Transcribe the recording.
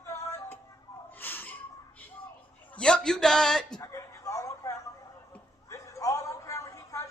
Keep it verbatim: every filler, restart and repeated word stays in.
Yep, you died.